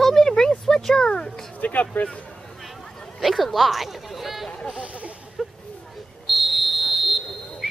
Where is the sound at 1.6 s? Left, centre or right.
Left.